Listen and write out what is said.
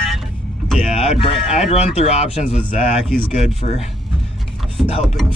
Yeah, I'd run through options with Zach. He's good for helping.